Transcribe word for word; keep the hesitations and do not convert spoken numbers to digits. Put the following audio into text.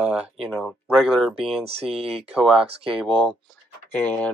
You know, regular B N C coax cable, and